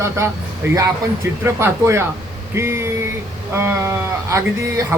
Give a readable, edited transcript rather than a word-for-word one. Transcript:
आता या आपण चित्र पाहतोया की अगदी.